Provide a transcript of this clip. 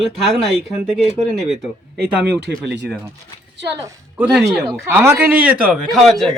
থাক না, এখান থেকে এ করে নেবে তো। এই তো আমি উঠিয়ে ফেলেছি, দেখো। চলো। কোথায় নিয়ে যাবো? আমাকে নিয়ে যেতে হবে খাওয়ার জায়গা।